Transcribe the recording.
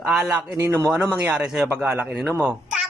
Alak ininom mo, ano mangyari sa'yo pag alak ininom mo?